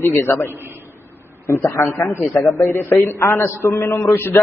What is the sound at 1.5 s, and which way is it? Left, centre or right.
Speech, left.